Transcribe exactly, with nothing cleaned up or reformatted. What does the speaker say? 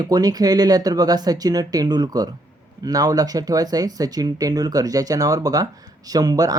कोणी खेळलेले आहे? तर बघा सचिन तेंडुलकर. नाव लक्षात ठेवायचं आहे, सचिन तेंडुलकर, ज्याच्या नावावर बघा शंभर.